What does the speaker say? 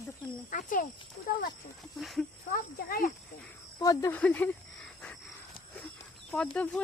আছে, কোথাও আছে, সব জায়গায় আছে। পদ্ম ফুলের, পদ্ম ফুল।